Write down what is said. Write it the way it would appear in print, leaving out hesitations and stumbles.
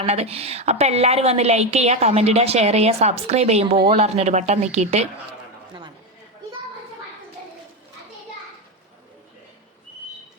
കാണുന്നത്. അപ്പോൾ എല്ലാവരും വന്ന് ലൈക്ക് ചെയ്യുക, കമന്റ് ഇടുക, ഷെയർ ചെയ്യുക, സബ്സ്ക്രൈബ് ചെയ്യുമ്പോൾ ഓൾ അറിഞ്ഞൊരു ബട്ടൺ നിൽക്കിയിട്ട്.